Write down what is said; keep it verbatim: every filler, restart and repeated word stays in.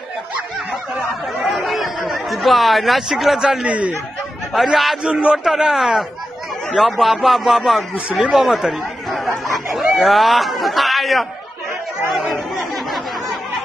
ती बाय नाशिकला चालली. अरे अजून लोटा ना. या बाबा बाबा घुसली बाबा तरी. या, या.